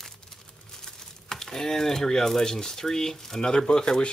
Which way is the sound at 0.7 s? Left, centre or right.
Centre.